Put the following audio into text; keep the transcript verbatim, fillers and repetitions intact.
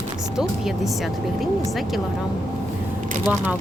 сто п'ятдесят три гривні за кілограм. Вага.